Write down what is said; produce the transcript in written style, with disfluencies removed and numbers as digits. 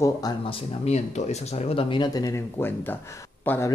Almacenamiento. Eso es algo también a tener en cuenta. Para